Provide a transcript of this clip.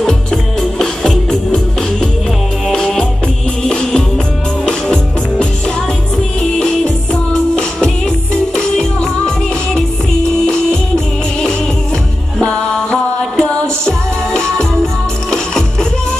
Turn and you'll be happy. Shout it sweet in a song. Listen to your heart, it is singing. My heart goes sha la la la.